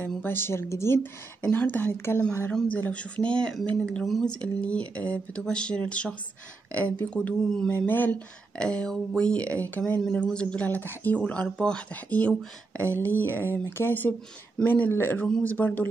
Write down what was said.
مبشر جديد. النهاردة هنتكلم على رمز لو شفناه من الرموز اللي بتبشر الشخص بقدوم مال، وكمان من الرموز اللي بتدل على تحقيقه الأرباح، تحقيقه لمكاسب. من الرموز برضو.